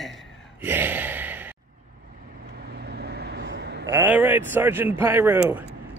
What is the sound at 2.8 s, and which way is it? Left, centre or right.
Vehicle, right.